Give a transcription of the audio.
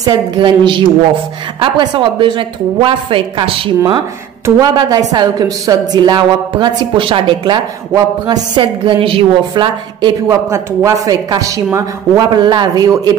7 grenn jiwòf. Aprè sa, w ap bezwen 3 fèy kachiman. 3 bagay sa yo ke m sot di la, w ap pran ti po chadèk la, w ap pran 7 grenn jiwòf la, epi w ap pran 3 fèy kachiman, w ap lave yo epi.